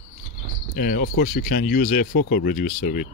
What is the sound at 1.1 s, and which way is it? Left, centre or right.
Speech, left.